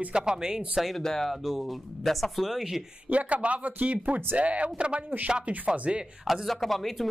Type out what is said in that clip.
Escapamento saindo dessa flange e acabava que, putz, é um trabalhinho chato de fazer. Às vezes o acabamento